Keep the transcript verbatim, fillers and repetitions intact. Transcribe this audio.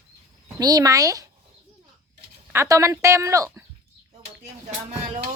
มีไหม เอาตัวมันเต็มลูก ตัวบ่เตรียมก็เอามาโล